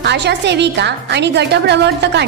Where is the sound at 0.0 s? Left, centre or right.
Right.